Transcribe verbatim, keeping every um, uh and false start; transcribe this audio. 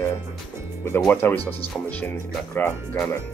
With the Water Resources Commission in Accra, Ghana.